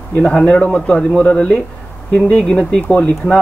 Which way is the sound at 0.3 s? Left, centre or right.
Centre.